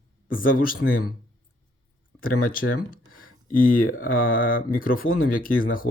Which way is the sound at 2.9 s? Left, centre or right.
Left.